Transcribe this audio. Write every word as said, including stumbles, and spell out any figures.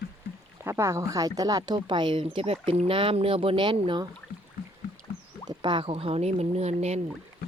ถ้าปลาเขาขายตลาดทั่วไปมันจะแบบเป็นน้ำเนื้อบ่แน่นเนาะ แต่ปลาของเขานี่มันเนื้อแน่น